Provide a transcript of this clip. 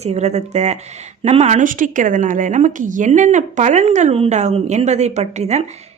விரதத்தை நம்ம அனுஷ்டிக்கிறதுனால நமக்கு என்னென்ன பலன்கள் உண்டாகும் என்பதை பற்றி தான்.